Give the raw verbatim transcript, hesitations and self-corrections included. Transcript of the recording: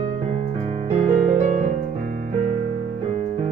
(no speech)